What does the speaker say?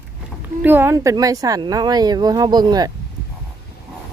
ดูว่ามันเป็นไม้สั่นเนาะไม้เบิ่งเฮาเบิ่งเลย